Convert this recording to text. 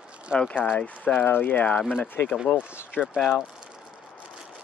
Okay, so yeah, I'm gonna take a little strip out.